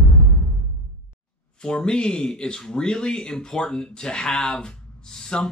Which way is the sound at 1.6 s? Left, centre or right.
Left.